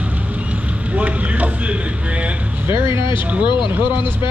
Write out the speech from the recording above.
What year Civic, man? Very nice grill and hood on this bad.